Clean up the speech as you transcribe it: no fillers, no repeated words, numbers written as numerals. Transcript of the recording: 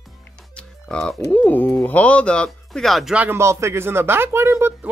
Ooh, hold up. We got Dragon Ball figures in the back. Why